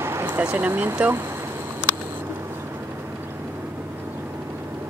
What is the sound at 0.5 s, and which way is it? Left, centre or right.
Speech, right.